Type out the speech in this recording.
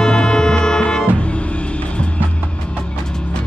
(no speech)